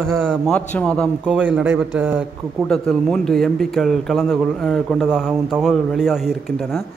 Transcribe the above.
March மாதம் கோவையில் நடைபெற்ற கூட்டத்தில் 3 எம்பிக்கள் கலந்து கொண்டதாகவும் தகவல்கள் வெளியாகி இருக்கின்றன.